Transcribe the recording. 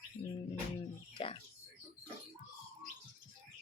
จ้ะ